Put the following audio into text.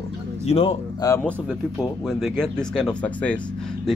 You know, most of the people, when they get this kind of success, they